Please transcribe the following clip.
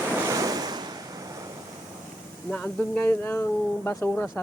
Na andun ngayon ang basura sa